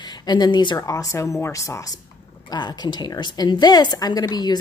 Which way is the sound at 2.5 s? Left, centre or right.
Left.